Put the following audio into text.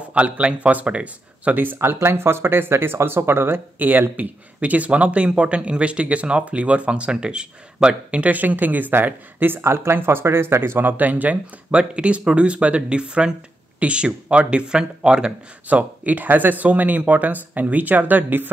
Alkaline phosphatase. So this alkaline phosphatase, that is also called as the ALP, which is one of the important investigation of liver function test. But interesting thing is that this alkaline phosphatase, that is one of the enzyme, but it is produced by the different tissue or different organ. So it has a so many importance, and which are the different